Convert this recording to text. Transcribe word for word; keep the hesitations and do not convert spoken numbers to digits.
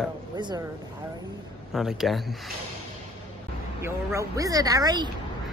A wizard, Harry. Not again. You're a wizard, Harry.